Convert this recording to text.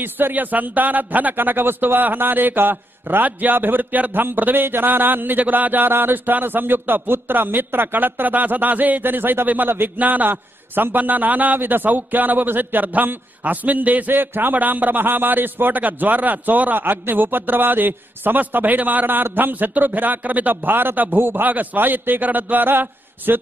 ఐశ్వర్య సంతాన ధన కనక వస్తువాహనానేక రాజ్యాభివృద్ధ్యర్థం పృథివీ జనానాం నిజకులాచారానుష్ఠాన సంయుక్త పుత్ర మిత్ర కళత్ర దాస దాసే జని సహిత విమల విజ్ఞాన సంపన్న నానావిధ సౌఖ్యానుభవసిద్ధ్యర్థం అస్మిన్ దేశే క్షామడాంబర మహామారి స్ఫోటక జ్వర చోర అగ్ని ఉపద్రవాది సమస్త భైరమారణార్థం శత్రుభిరాక్రమిత భారత భూభాగ స్వాయత్తీకరణ ద్వారా.